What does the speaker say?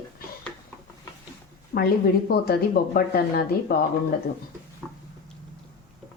మళ్ళీ విడిపోతుంది బొబ్బట్టు అన్నది, బాగుండదు.